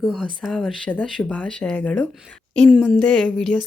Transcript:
ಹೊಸ ವರ್ಷದ ಶುಭಾಶಯಗಳು. ಇನ್ನು ಮುಂದೆ ವಿಡಿಯೋಸ್.